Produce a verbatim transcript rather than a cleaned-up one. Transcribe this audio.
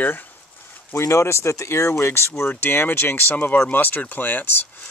We noticed that the earwigs were damaging some of our mustard plants.